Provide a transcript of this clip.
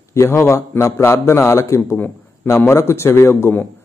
యెహోవా, నా ప్రార్థన ఆలకింపుము, నా మొరకు చెవియొగ్గుము.